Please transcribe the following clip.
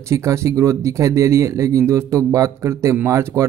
अच्छी खासी ग्रोथ दिखाई दे रही है। लेकिन दोस्तों बात करते हैं मार्च क्वार्टर।